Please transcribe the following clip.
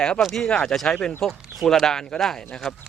แต่บางที่ก็อาจจะใช้เป็นพวกฟูราดานก็ได้นะครับ